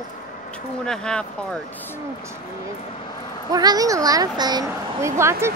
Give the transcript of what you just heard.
2.5 hearts. Oh, jeez. We're having a lot of fun. We walked up